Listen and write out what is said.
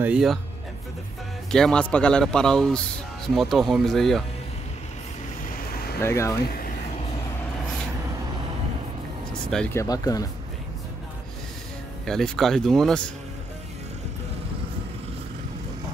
Aí, ó. Que é massa pra galera parar os motorhomes aí, ó. Legal, hein? Essa cidade aqui é bacana. E ali fica as dunas.